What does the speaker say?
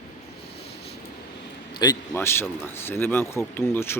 Ey maşallah. Seni ben korktum da uçur.